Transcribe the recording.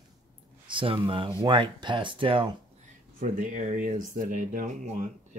Some white pastel for the areas that I don't want.